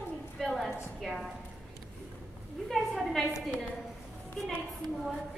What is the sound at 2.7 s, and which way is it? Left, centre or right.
Speech, centre.